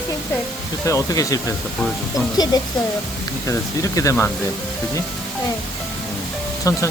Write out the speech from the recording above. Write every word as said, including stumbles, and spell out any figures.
실패. 실패 어떻게 실패했어? 보여줘. 손으로. 이렇게 됐어요. 이렇게 됐어. 이렇게 되면 안 돼. 그지? 네. 응. 천천히.